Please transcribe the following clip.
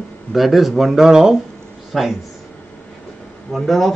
That is wonder of science. Wonder of